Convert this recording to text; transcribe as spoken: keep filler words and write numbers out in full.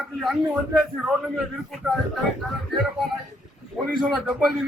అన్ని వదిలేసి రోడ్ల మీద తిరుగుకుంటా పోలీసుల దెబ్బలు తిని.